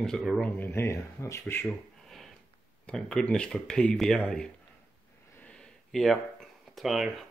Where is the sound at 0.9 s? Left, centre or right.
Left.